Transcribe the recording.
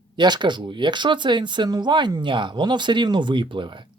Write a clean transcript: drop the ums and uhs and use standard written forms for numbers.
Я ж кажу, якщо це інсценування, воно все рівно випливе.